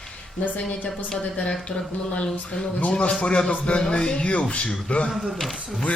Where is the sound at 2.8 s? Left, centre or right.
Left.